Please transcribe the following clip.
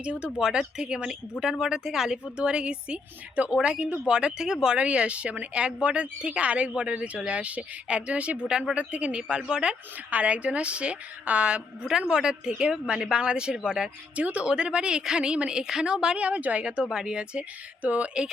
যেহেতু বর্ডার থেকে মানে ভুটান বর্ডার থেকে আলিপুরদুয়ারে গেছি, তো ওরা কিন্তু বর্ডার থেকে বর্ডারই আসছে, মানে এক বর্ডার থেকে আরেক বর্ডারে চলে আসছে। একজন আসে ভুটান বর্ডার থেকে নেপাল বর্ডার, আর একজন আসছে ভুটান বর্ডার থেকে মানে বাংলাদেশের বর্ডার। যেহেতু ওদের বাড়ি এখানেই, মানে এখানেও বাড়ি আবার জয়গাতেও বাড়ি আছে, তো।